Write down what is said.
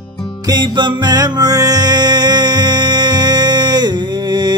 Keep a memory.